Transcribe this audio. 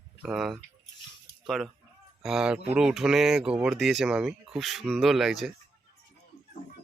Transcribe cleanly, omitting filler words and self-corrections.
হ্যাঁ, করো। আর পুরো উঠোনে গোবর দিয়েছে মামি, খুব সুন্দর লাগছে।